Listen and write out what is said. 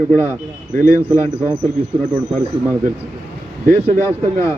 కూడా రిలయన్స్ లాంటి సంస్థలకు ఇస్తున్నటువంటి పరిస్థితి మనకు తెలుసు. దేశవ్యాప్తంగా.